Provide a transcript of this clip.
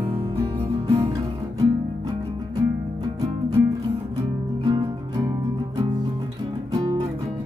(no speech)